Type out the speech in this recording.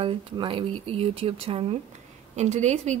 To my YouTube channel. In today's video